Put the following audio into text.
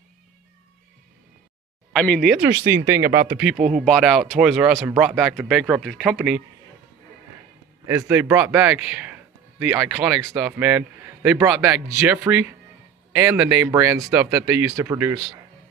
I mean, the interesting thing about the people who bought out Toys R Us and brought back the bankrupted company is they brought back the iconic stuff, man. They brought back Jeffrey and the name brand stuff that they used to produce.